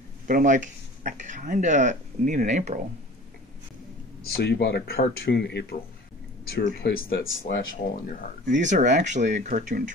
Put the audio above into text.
But I'm like, I kind of need an April. So you bought a cartoon April to replace that slash hole in your heart. These are actually a cartoon.